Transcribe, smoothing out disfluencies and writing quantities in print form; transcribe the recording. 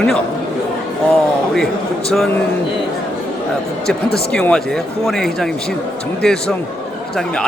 우리 부천 국제 판타스틱 영화제 후원회 회장님이신 정대성 회장님의.